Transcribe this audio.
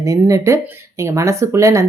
நின்றுட்டு நீங்கள் மனசுக்குள்ளே.